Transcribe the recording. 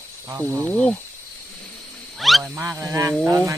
โอ้โห อร่อยมากเลยนะ โอ้โห ตอนมัน